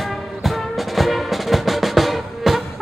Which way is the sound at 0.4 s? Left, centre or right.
Centre.